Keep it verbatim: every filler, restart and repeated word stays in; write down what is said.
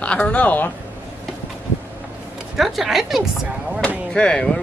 I don't know. Don't you? I think so. I mean. Okay, what